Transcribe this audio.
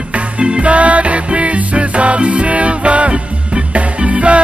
30 pieces of silver.